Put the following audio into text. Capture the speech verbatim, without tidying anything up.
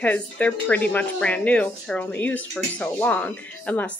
Because they're pretty much brand new, they're only used for so long, unless